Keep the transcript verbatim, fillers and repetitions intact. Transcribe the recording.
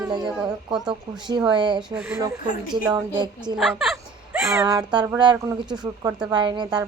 যে কত খুশি হয়ে সেগুলো খুলছিলাম, দেখছিলাম। আর তারপরে আর কোনো কিছু শ্যুট করতে পারিনি। তার।